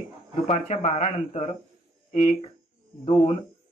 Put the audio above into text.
दुपारच्या 12 नंतर 1, 2.